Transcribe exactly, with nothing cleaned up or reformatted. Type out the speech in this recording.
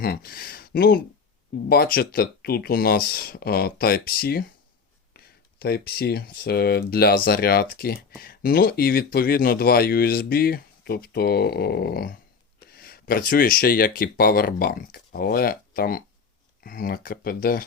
Ну, бачите, тут у нас е, Type-C. Type-C це для зарядки. Ну і відповідно два U S B, тобто о, працює ще як і Powerbank. Але там на К П Д.